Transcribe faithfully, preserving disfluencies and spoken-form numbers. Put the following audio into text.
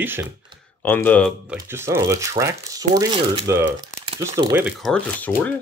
On the, like, just, I don't know, the track sorting or the, just the way the cards are sorted.